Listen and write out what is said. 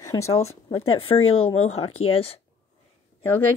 Himself. Like that furry little mohawk he has. He looks like